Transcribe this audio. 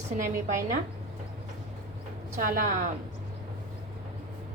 మీ పైన చాలా.